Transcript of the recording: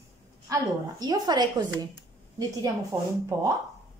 Allora, io farei così, ne tiriamo fuori un po'.